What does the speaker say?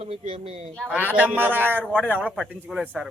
మీకు ఏమి పాత ఎంఆర్ఆర్ కూడా ఎవరు పట్టించుకోలేదు సార్.